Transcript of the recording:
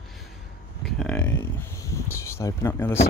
Okay, let's just open up the other side.